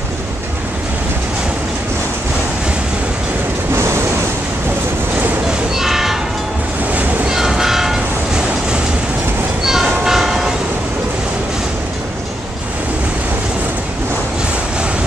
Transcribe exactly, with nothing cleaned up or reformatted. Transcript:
(no speech)